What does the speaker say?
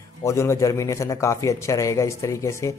और जो उनका जर्मिनेशन है काफ़ी अच्छा रहेगा इस तरीके से।